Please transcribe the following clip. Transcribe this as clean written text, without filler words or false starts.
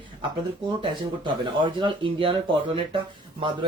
আপনাদের কোনো টেনশন করতে হবে না। অরিজিনাল ইন্ডিয়ানের কটনেরটা মাদুরাই।